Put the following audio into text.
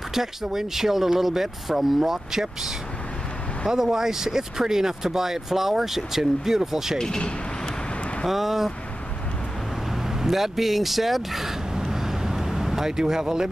Protects the windshield a little bit from rock chips. Otherwise, it's pretty enough to buy at Flowers. It's in beautiful shape. That being said, I do have a limited